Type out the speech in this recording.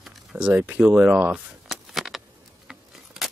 As I peel it off.